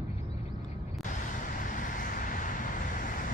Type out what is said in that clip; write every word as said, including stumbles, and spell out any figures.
(no speech)